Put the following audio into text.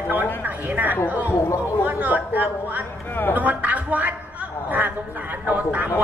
นอนที่ไหนนะ ถูกก็ถูกแล้ว ก็นอนตามวัด นอนตามวัดน่าสงสารนอนตาม